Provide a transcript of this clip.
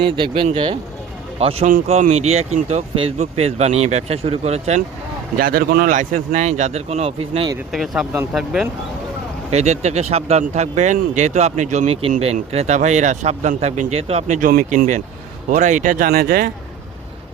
দেখবেন যে অসংখ্য মিডিয়া কিন্তু ফেসবুক পেজ বানিয়ে ব্যবসা শুরু করেছেন। যাদের কোনো লাইসেন্স নেই, যাদের কোনো অফিস নেই, এদের থেকে সাবধান থাকবেন, এদের থেকে সাবধান থাকবেন। যেহেতু আপনি জমি কিনবেন, ক্রেতা ভাইয়েরা সাবধান থাকবেন, যেহেতু আপনি জমি কিনবেন, ওরা এটা জানে যে।